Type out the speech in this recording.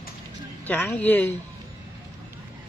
Chán ghê.